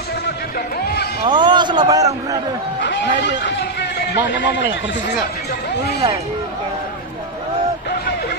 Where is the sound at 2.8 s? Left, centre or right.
Left.